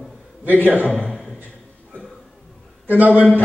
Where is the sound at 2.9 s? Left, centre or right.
Right.